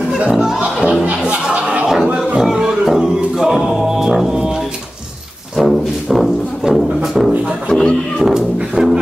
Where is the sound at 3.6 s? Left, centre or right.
Centre.